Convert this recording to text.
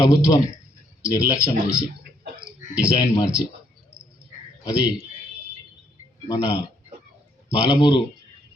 ప్రభుత్వం నిర్లక్ష్యం చేసి డిజైన్ మార్చి అది మన పాలమూరు.